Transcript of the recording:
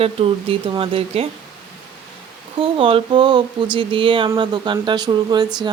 Tour দিই তোমাদেরকে। খুব অল্প পুঁজি দিয়ে আমরা দোকানটা শুরু করেছিলাম।